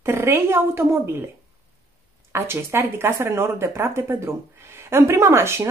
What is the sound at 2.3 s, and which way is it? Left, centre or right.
Speech, right.